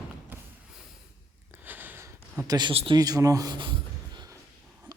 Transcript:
А те, що стоїть, воно.